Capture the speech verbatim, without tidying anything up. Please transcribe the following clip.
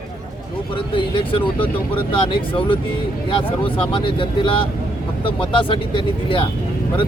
जोपर्यंत इलेक्शन होतं तोपर्यंत अनेक सवलती या सर्वसामान्य जनतेला फक्त मतासाठी त्यांनी दिल्या, परंतु.